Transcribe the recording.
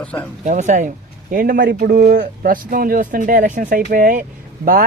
వ్యవసాయం. ఏంటి మరి ఇప్పుడు ప్రస్తుతం చూస్తుంటే ఎలక్షన్స్ అయిపోయాయి, బాగా.